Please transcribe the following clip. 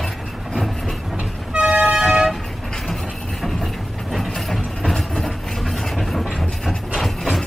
(no speech)